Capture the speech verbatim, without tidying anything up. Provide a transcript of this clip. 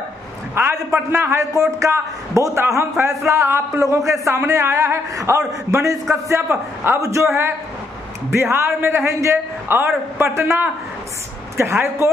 आज पटना हाईकोर्ट का बहुत अहम फैसला आप लोगों के सामने आया है और मनीष कश्यप अब जो है बिहार में रहेंगे और पटना हाईकोर्ट।